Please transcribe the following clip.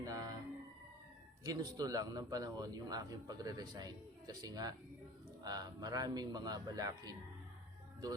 Na ginusto lang ng panahon yung aking pagre-resign kasi nga maraming mga balakid doon.